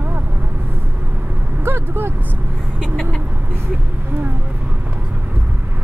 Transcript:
Good, good.